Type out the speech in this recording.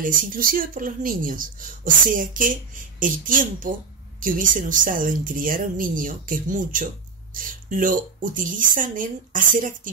Inclusive por los niños. O sea que el tiempo que hubiesen usado en criar a un niño, que es mucho, lo utilizan en hacer actividades.